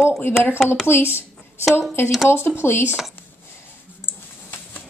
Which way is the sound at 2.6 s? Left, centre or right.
Left.